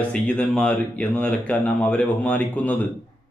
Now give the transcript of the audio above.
സയ്യിദന്മാർ എന്ന നിലക്കാൻ നാം അവരെ ബഹുമാനിക്കുന്നത്.